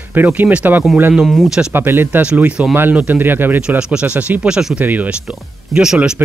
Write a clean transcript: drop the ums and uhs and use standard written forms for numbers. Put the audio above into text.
Pero Kim estaba acumulando muchas papeletas, lo hizo mal, no tendría que haber hecho las cosas así, pues ha sucedido esto. Yo solo espero